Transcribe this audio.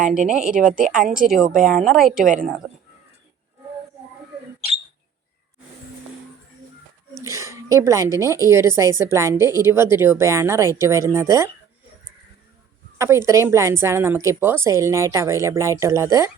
പ്ലാന്റിന് 25 രൂപയാണ് റേറ്റ് വരുന്നത്. ഈ പ്ലാന്റിന് ഈ ഒരു സൈസ് പ്ലാന്റ് 20 രൂപയാണ് റേറ്റ് വരുന്നത്. അപ്പോൾ ഇത്രയും പ്ലാന്റ്സാണ് നമുക്കിപ്പോൾ സെയിലിനായിട്ട് അവൈലബിൾ ആയിട്ടുള്ളത്.